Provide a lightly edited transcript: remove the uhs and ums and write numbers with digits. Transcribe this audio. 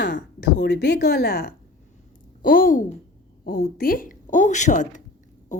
ধরবে গলা। ঔ, ঔতে ঔষধ।